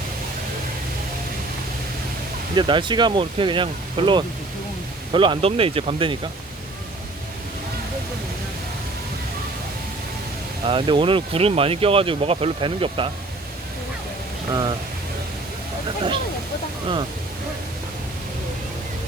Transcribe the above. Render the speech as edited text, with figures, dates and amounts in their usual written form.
이제 날씨가 뭐 이렇게 그냥 별로 안 덥네, 이제 밤 되니까. 아, 근데 오늘 구름 많이 껴가지고 뭐가 별로 배는 게 없다. 어. 색깔은 예쁘다. 어.